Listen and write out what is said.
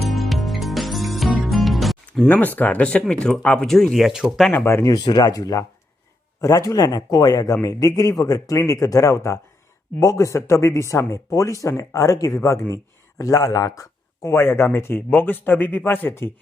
નમસ્કાર દર્શક મિત્રો, આપ જોઈ રહ્યા છો કાનાબાર ન્યૂઝ રાજુલા. રાજુલાના કોવાયા ગામે ડિગ્રી વગર ક્લિનિક ધરાવતા બોગસ તબીબી સામે પોલીસ અને આરોગ્ય વિભાગની લાલ આંખ. કોવાયા ગામેથી બોગસ તબીબી પાસેથી.